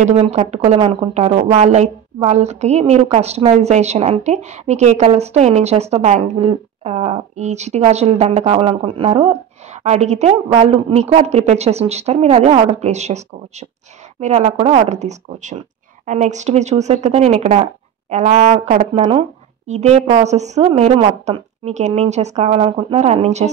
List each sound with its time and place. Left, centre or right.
0.0 s speech: right